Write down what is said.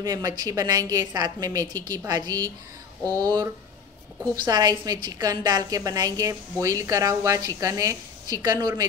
में मच्छी बनाएंगे, साथ में मेथी की भाजी और खूब सारा इसमें चिकन डाल के बनाएंगे। बॉईल करा हुआ चिकन है। चिकन और मेथी।